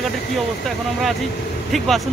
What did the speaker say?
ঘাটের কী অবস্থা। এখন আমরা আছি ঠিক বাসন্তী।